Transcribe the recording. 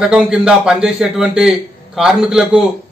పథకం కింద పనిచేసేటువంటి కార్మికులకు.